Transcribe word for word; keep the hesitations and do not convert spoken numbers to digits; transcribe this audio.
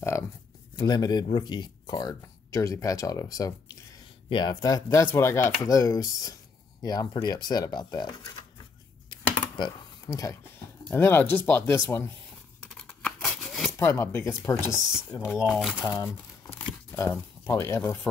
Um, limited rookie card, jersey patch auto. So yeah, if that that's what I got for those, yeah, I'm pretty upset about that. But okay. And then I just bought this one. It's probably my biggest purchase in a long time, um, probably ever for.